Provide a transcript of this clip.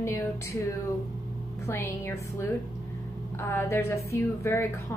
New to playing your flute, there's a few very